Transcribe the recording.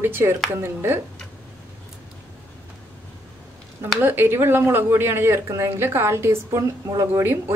ചേർക്കുന്നുണ്ട്. നമ്മൾ എരിവുള്ള മുളക് പൊടിയാണ് ചേർക്കുന്നതെങ്കിൽ 1/4 ടീസ്പൂൺ മുളക് പൊടിയും